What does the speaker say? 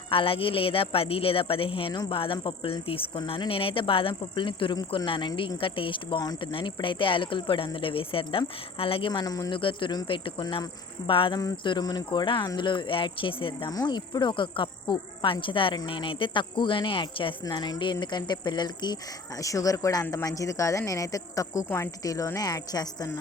అలాగే లేదా 10 లేదా 15 బాదం పప్పులను తీసుకున్నాను. నేనైతే బాదం పప్పుల్ని తురుముకున్నానండి, ఇంకా టేస్ట్ బాగుంటుందని. ఇప్పుడైతే యాలకుల పొడి అందులో వేసేద్దాం. అలాగే మనం ముందుగా తురుము పెట్టుకున్న బాదం తురుమును కూడా అందులో యాడ్ చేసేద్దాము. ఇప్పుడు ఒక కప్పు పంచదారని నేనైతే తక్కువగానే యాడ్ చేస్తున్నానండి, ఎందుకంటే పిల్లలకి షుగర్ కూడా అంత మంచిది కాదని నేనైతే తక్కువ క్వాంటిటీలోనే యాడ్ చేస్తున్నాను.